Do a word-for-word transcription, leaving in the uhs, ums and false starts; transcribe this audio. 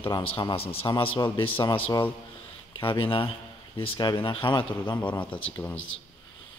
Turamiz hammasini. Samosval, besh samosval, kabina, besh kabina, hamma turidan bor mototsiklimiz.